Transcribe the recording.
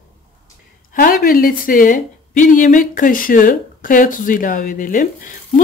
Her bir litreye bir yemek kaşığı kaya tuzu ilave edelim.